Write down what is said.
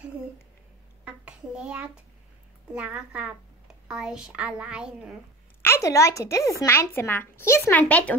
Erklärt Lara euch alleine. Also Leute, das ist mein Zimmer. Hier ist mein Bett und